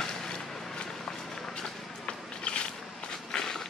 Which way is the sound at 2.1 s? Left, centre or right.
Left.